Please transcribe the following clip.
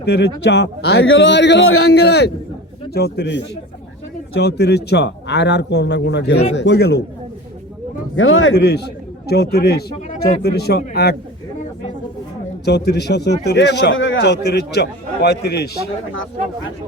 30। আর গেল, আর গেল গাঙ্গেরাই। 34, 3400। আর আর করোনা গোনা গেল, কই গেল? 34, 34, 3401, 3400, 3400, 3400, 35।